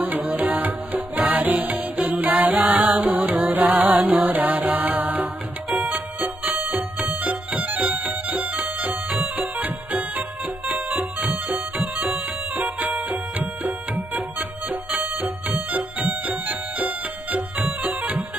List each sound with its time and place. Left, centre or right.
0.3 s music: right